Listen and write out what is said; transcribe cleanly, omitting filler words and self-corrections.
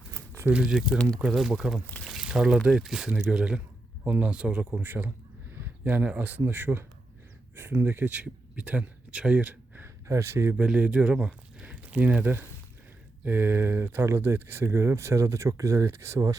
Söyleyeceklerim bu kadar. Bakalım tarlada etkisini görelim. Ondan sonra konuşalım. Yani aslında şu üstündeki biten çayır her şeyi belli ediyor ama yine de tarlada etkisini görelim. Serada çok güzel etkisi var.